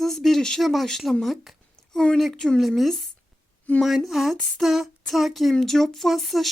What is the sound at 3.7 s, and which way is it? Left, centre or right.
Speech, left.